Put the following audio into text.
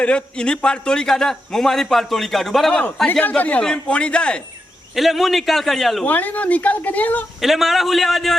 એની પાર તોડી કાઢે, હું મારી પાર તોડી કાઢું, બરાબર? આ જેમ જતું નિકાલ કરી આલો. એમ પોણી જાય. એટલે હું નિકાલ કરી આલું. પાણીનો નિકાલ કરી આલો. એટલે મારા હું લેવા દેવા?